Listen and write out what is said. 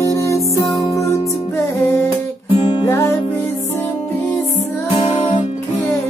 It's so good to bake. Life is a piece of cake.